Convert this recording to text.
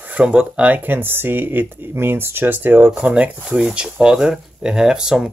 From what I can see, it means just they are connected to each other. They have some